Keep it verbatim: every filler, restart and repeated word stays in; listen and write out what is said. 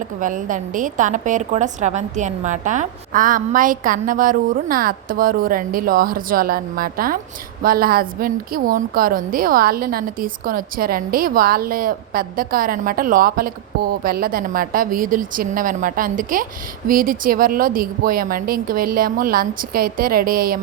వెళ్ళదండి. తన పేరు కూడా స్రవంతి అనమాట. ఆ అమ్మాయి కన్నవారు ఊరు నా అత్తవారు ఊరు అండి, లోహర్జోల అనమాట. వాళ్ళ హస్బెండ్కి ఓన్ కార్ ఉంది. వాళ్ళు నన్ను తీసుకొని వచ్చారండి. వాళ్ళ పెద్ద కారు అనమాట, లోపలికి పో వెళ్ళదనమాట, వీధులు చిన్నవి అనమాట. అందుకే వీధి చివరిలో దిగిపోయామండి. ఇంక వెళ్ళాము, లంచ్కి అయితే రెడీ అయ్యాము.